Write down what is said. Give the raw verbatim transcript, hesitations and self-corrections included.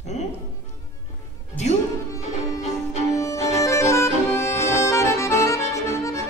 Hmm? Deal?